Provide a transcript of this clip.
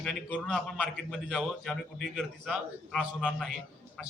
ठिकाणी करून आपण मार्केटमध्ये जावं, त्यामुळे कुठेही गर्दीचा त्रास होणार नाही.